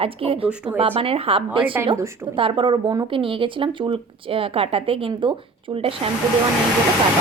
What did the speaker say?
আজকে দুষ্টু বাবানের half day ছিল, তো তারপর ওর বনুকে নিয়ে গেছিলাম চুল কাটাতে, কিন্তু চুলটা শ্যাম্পু দেওয়া নেই বলে কাটা।